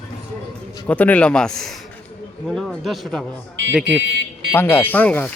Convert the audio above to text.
কত নিল মাছ? 150 টাকা। দেখি পাঙ্গাস। পাঙ্গাস।